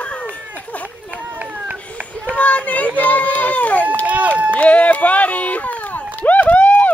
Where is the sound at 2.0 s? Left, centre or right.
Right.